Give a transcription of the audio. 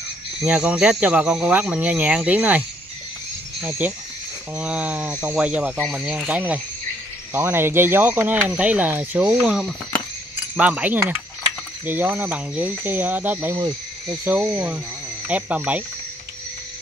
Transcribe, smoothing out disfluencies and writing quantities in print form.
Nhờ con test cho bà con cô bác mình nghe nhẹ một tiếng thôi. Hai tiếng. Con quay cho bà con mình nghe một cái nữa coi. Còn cái này dây gió của nó em thấy là số 37 nha nha. Dây gió nó bằng với cái SS70, cái số F37.